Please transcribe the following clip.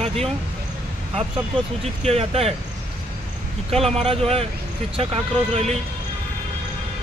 साथियों, आप सबको सूचित किया जाता है कि कल हमारा जो है शिक्षक आक्रोश रैली।